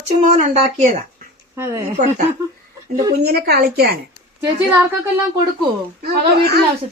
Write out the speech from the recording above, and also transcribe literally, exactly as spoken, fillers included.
കൊച്ചുമോൻ ഉണ്ടാക്കിയതാ അതെ. ഈ കൊട്ട എന്റെ കുഞ്ഞിനെ കളിക്കാൻ. ചേച്ചി, ഇത് ആർക്കൊക്കെല്ലാം കൊടുക്കുവോ അതോ വീട്ടിലെ?